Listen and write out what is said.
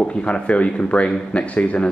What can you kind of feel you can bring next season?